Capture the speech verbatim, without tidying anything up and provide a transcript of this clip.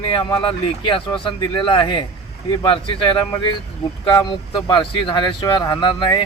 आम्हाला लेखी आश्वासन दिलेलं आहे की बार्शी शहरामध्ये गुटखा मुक्त बार्शी झाल्याशिवाय राहणार नाही.